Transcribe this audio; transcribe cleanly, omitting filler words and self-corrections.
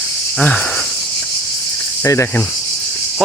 এই দেখেন।